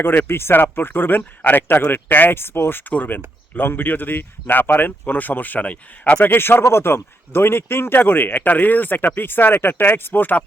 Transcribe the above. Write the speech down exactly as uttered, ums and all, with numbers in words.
করে picture upload করবেন আর একটা করে ট্যাক্স পোস্ট করবেন। লং ভিডিও যদি না পারেন, কোনো সমস্যা নাই। আপনাকে সর্বপ্রথম দৈনিক তিনটা করে একটা রিলস, একটা পিকচার, একটা ট্যাক্স পোস্ট।